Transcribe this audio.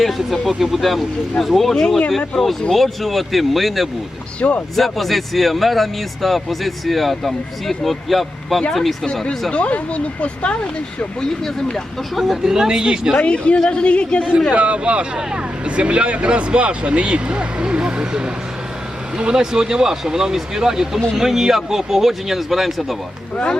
Лишиться, поки будемо узгоджувати, Ні, ми проти. Узгоджувати ми не будемо. Все, Це позиція мера міста, позиція там всіх. Ну, от я вам це міг сказати. Без дозволу поставили все, бо їхня земля. То що це? Ну не їхня земля. Та їхня, навіть не їхня земля. Земля ваша. Земля якраз ваша, не їхня. Ну вона сьогодні ваша, вона в міській раді, тому ми ніякого погодження не збираємося давати.